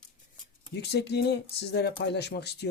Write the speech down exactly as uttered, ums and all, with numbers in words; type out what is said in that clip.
Yüksekliğini sizlere paylaşmak istiyorum.